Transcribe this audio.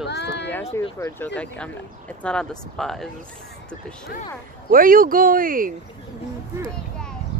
Jokes though. You ask me for a joke, it's not on the spot. It's just stupid shit. Where are you going?